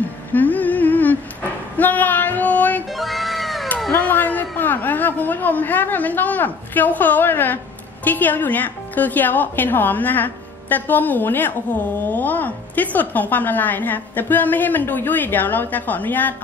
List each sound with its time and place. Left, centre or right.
0.3 s humming: left
2.9 s music: centre
4.0 s a woman's voice: left